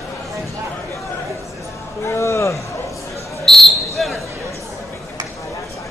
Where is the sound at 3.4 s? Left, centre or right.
Centre.